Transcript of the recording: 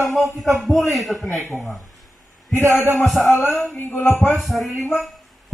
Mau kita boleh itu tobpinai ku ngaavi. Tidak ada masalah minggu lepas hari 5.